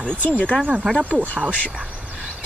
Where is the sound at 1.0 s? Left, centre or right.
Right.